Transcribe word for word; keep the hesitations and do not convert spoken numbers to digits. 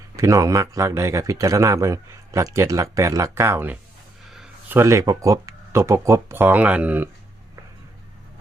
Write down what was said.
พี่น้องมักหลักใดกับพิจารณาเบิ่งหลักเจ็ดหลักแปดหลักเก้านี่ ส่วนเลขประกบตัวประกบของอัน